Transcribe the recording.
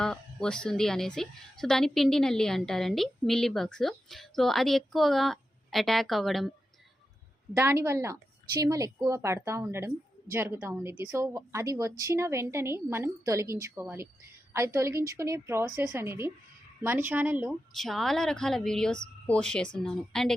వస్తుంది అనేసి. సో దాన్ని పిండి నల్లి అంటారండి, milli bugs. So అది ఎక్కువగా అటాక్ అవ్వడం, దానివల్ల చీమలు ఎక్కువ పడతా ఉండడం జరుగుతూ ఉండిద్ది. సో అది వచ్చిన వెంటనే మనం తొలగించుకోవాలి. అది తొలగించుకునే ప్రాసెస్ అనేది మన ఛానల్లో చాలా రకాల వీడియోస్ పోస్ట్ చేస్తున్నాను. అండ్.